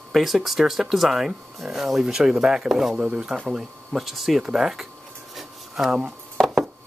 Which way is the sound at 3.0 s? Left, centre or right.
Centre.